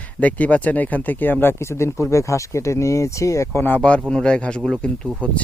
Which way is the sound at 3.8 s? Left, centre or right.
Centre.